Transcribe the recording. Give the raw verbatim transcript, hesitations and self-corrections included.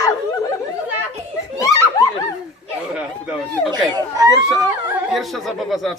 Dobra, udało się. Okej, pierwsza, pierwsza zabawa załatwiona.